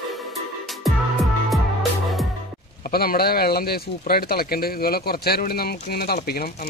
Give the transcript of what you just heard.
അപ്പൊ നമ്മുടെ വെള്ളം സൂപ്പറായിട്ട് തിളക്കുന്നുണ്ട്. ഇതുപോലെ കുറച്ചു നേരം കൂടി നമുക്കിങ്ങനെ തിളപ്പിക്കണം.